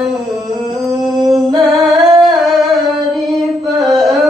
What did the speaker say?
النار.